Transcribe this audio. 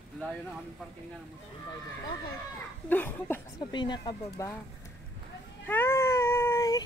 Layo ng aming parkingan ng motor. Doon pa sa pinakababa. Hi!